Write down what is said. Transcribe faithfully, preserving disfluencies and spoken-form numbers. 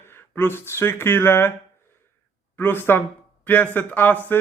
plus trzy kile, plus tam pięćset asyst.